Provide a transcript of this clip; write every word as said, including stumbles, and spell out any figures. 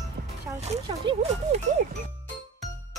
小心小心，呼呼呼！